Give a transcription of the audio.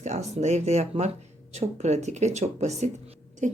Aslında evde yapmak çok pratik ve çok basit. Tek